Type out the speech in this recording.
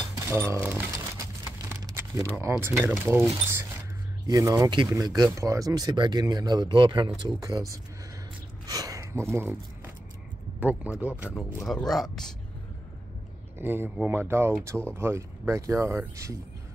You know, alternator bolts. You know, I'm keeping the good parts. I'm gonna see about getting me another door panel too, cause my mom broke my door panel with her rocks. And when my dog tore up her backyard, she